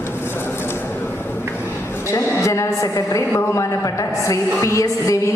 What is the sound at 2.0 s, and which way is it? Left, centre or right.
A woman's voice, left.